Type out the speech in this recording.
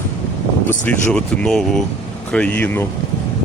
Досліджувати нову країну.